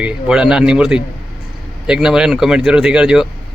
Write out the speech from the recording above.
ભોળાનાથની મૂર્તિ એક નંબર એને કમેન્ટ જરૂરથી કરજો.